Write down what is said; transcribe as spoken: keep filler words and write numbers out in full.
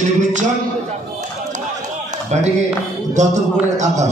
শিলিগুড়ির জন, ব্যাটিংয়ে দত্তপুকুরের আকাশ।